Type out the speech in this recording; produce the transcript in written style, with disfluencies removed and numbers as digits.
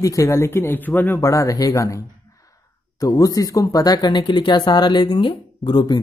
दिखेगा, लेकिन एक्चुअल में बड़ा रहेगा नहीं। तो उस चीज को हम पता करने के लिए क्या सहारा ले देंगे, ग्रुपिंग।